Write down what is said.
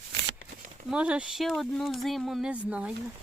Може, ще одну зиму, не знаю.